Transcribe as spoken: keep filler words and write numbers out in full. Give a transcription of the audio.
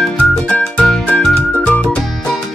(no speech)